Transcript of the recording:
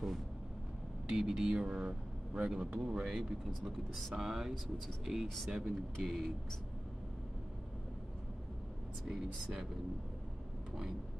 DVD or regular Blu-ray, because look at the size, which is 87 gigs. It's 87.